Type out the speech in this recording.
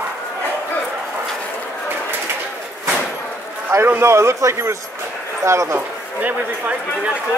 I don't know. It looks like he was, I don't know. Then we fight. You think that's cool?